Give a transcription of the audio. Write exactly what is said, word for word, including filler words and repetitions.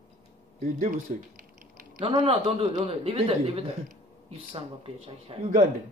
Double switch. No, no, no, don't do it, don't do it. Leave it there, leave it there. You son of a bitch, I can't. You got it.